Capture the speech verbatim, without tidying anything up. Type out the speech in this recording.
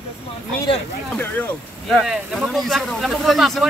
Me there. Yeah, let me go back. Let me go back.